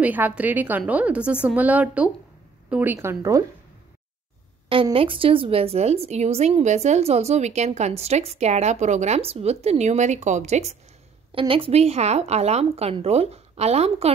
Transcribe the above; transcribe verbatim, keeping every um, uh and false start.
We have three D control. This is similar to two D control. And next is vessels. Using vessels also we can construct SCADA programs with numeric objects. And next we have alarm control. Alarm control.